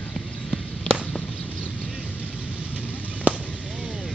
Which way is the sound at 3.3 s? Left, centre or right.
Right.